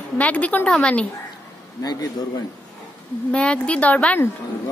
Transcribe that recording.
म्याग्दी कुन ठाउँमा नि? म्याग्दी दरबान। म्याग्दी दरबान।